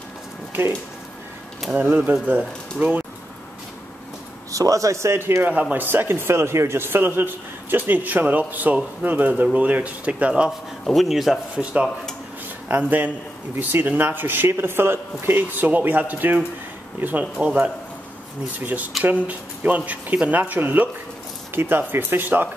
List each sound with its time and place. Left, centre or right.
1.8 s a man's voice: right
4.5 s speech: right
5.4 s speech: right
5.9 s a man's voice: right
11.0 s speech: centre
11.5 s speech: centre
12.6 s a man's voice: right
17.2 s speech: centre
19.2 s speech: right
21.5 s a man's voice: right